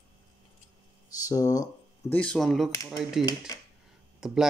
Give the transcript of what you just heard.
So this one, look what I did. The black.